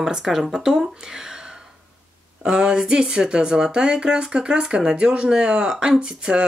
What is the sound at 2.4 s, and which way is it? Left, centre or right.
Speech, centre.